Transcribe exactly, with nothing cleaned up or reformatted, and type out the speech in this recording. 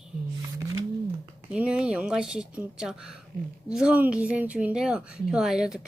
음. 얘는 연가시 진짜 음. 무서운 기생충인데요. 음. 저 알려드릴게요.